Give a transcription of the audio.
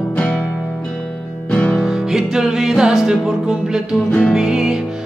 Y te olvidaste por completo de mí.